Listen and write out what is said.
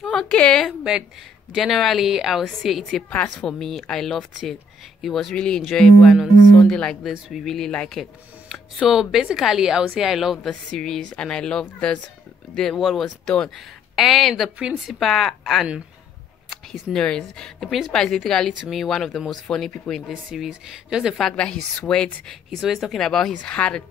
Okay, but generally I would say it's a pass for me. I loved it. It was really enjoyable, and on Sunday like this, we really like it. So basically, I would say I love the series, and I love what was done, and the principal and his nurse. The principal is literally to me one of the most funny people in this series. Just the fact that he sweats, he's always talking about his heart.